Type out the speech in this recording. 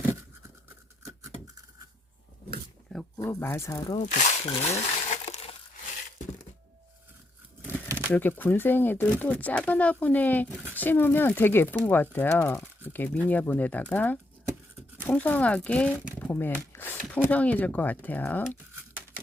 그리고 마사로 복토. 이렇게 군생 애들도 작은 화분에 심으면 되게 예쁜 것 같아요. 이렇게 미니 화분에다가 풍성하게 봄에 풍성해질 것 같아요.